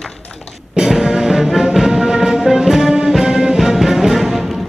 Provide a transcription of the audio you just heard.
(no speech)